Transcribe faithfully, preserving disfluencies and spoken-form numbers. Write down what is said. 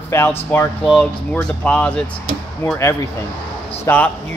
Fouled spark plugs, more deposits, more everything. Stop using.